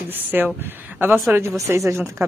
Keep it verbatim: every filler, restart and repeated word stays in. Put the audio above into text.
Do céu. A vassoura de vocês é junto com a